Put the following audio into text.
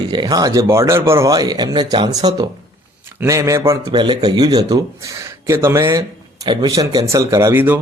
જાય. હા, જે બોર્ડર પર હોય એમને ચાન્સ હતો ને. મેં પણ પહેલે કહ્યું જ હતું કે તમે એડમિશન કેન્સલ કરાવી દો.